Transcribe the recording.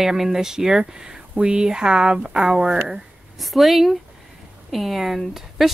Lambing this year. We have our sling and fish.